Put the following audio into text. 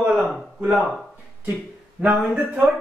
Coulomb, ठीक। Now in the third